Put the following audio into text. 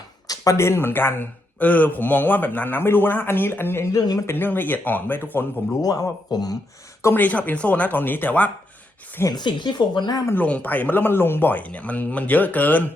ประเด็นเหมือนกัน เออ ผมมองว่าแบบนั้นนะ ไม่รู้นะ อันนี้เรื่องนี้มันเป็นเรื่องละเอียดอ่อนไปทุกคน ผมรู้ว่าผมก็ไม่ได้ชอบเอนโซนะตอนนี้ แต่ว่า เห็นสิ่งที่โฟฟาน่ามันลงไปมันแล้วมันลงบ่อยเนี่ยมันเยอะเกิน